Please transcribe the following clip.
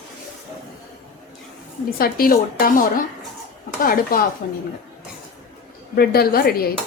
இப்படி சட்டியில் ஒட்டாமல் வரும். அப்போ அடுப்பை ஆஃப் பண்ணிடுங்க. பிரெட் அல்வா ரெடி ஆயிடுச்சு.